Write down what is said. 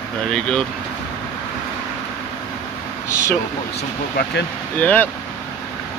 Very good. So put the sump plug back in. Yeah.